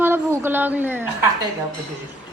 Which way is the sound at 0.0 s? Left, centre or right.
Centre.